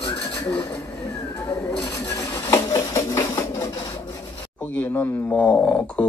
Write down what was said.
보기에는 뭐 그.